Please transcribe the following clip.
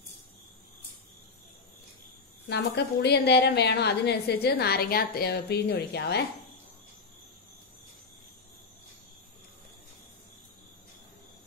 നമുക്ക് പുളി എന്തേരം വേണോ അതിനനുസരിച്ച് നാരങ്ങ പിഴിഞ്ഞൊഴിക്കാവേ.